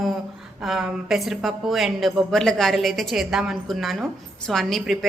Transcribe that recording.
పెసరపప్పు అండ్ బొబ్బర్ల గారెలు అయితే చేద్దాం అనుకున్నాను. సో అన్నీ ప్రిపేర్.